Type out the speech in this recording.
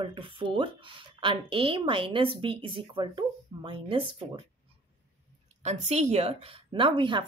To 4 and A minus B is equal to minus 4. And see here, now we have